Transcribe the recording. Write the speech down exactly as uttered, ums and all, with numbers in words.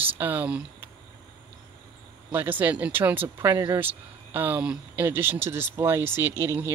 Um, like I said, in terms of predators, um, in addition to this fly you see it eating here.